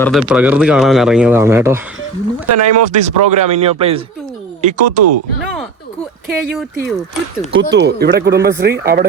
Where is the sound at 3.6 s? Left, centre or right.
Centre.